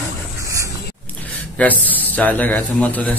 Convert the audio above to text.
Guys चाय लगाए थे मैं तो।